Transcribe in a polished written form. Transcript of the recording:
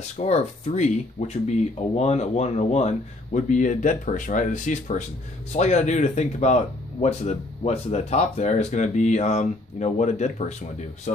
A score of 3, which would be a 1, a 1, and a 1, would be a dead person, right? A deceased person. So all you got to do to think about what's at the top there is going to be, what a dead person would do. So.